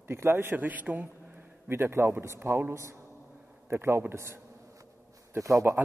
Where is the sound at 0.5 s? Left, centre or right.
Right.